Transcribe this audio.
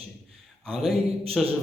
Ale i przeżywaniu.